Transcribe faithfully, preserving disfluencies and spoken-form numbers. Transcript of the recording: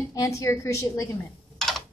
Anterior cruciate ligament.